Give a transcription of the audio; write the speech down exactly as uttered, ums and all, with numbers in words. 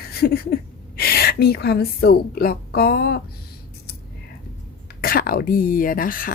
มีความสุขแล้วก็ ข่าวดีอะนะคะ